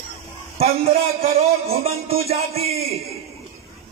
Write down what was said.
15 करोड़ घुमंतु जाति।